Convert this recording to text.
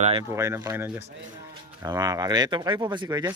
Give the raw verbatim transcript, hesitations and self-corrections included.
Pagpalain po kayo ng Panginoon Diyos. Ah, mga kakre, ito kayo po ba si Kuya Jess?